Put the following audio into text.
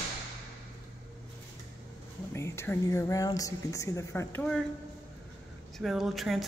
Let me turn you around so you can see the front door. So we got a little transom.